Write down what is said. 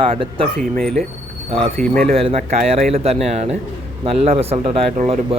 അടുത്ത ഫീമെയിൽ വരുന്ന കയറയിൽ തന്നെയാണ്. നല്ല റിസൾട്ടഡ് ആയിട്ടുള്ള ഒരു.